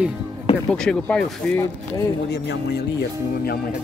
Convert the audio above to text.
Daqui a pouco chega o pai e o filho. Filmou ali a minha mãe ali, filmou a minha mãe ali.